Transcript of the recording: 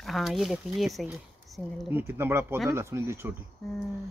हाँ ये देखो, ये सही है सिंगल। कितना बड़ा पौधा, लहसुन इतनी छोटी।